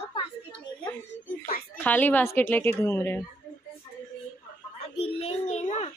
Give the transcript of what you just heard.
खाली बास्केट लेके घूम रहे हो। अभी लेंगे ना।